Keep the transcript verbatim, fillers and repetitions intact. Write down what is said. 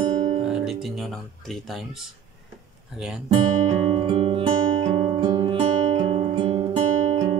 Uh, ulitin nyo ng three times. Again.